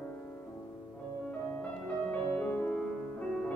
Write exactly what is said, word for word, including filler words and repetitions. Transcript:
(no speech)